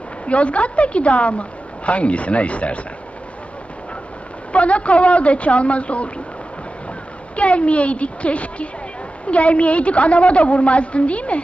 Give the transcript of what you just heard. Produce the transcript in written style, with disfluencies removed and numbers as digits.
Yozgat'taki dağ mı? Hangisine istersen. Bana kaval da çalmaz oldun. Gelmeyeydik keşke. Gelmeyeydik anama da vurmazdın değil mi?